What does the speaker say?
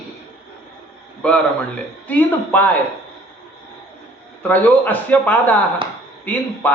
बरं म्हणले, तीन पाय, त्रयो अस्य पादाः, तीन.